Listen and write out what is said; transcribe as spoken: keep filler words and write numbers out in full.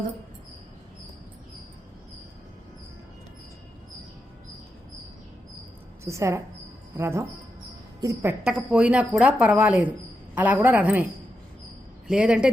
చూసారా రథం? ఇది పెట్టకపోయినా కూడా పర్వాలేదు, అలా కూడా రథమే. లేదంటే.